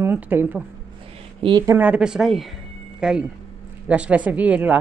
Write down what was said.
Muito tempo. E terminar depois isso daí. Porque aí, eu acho que vai servir ele lá.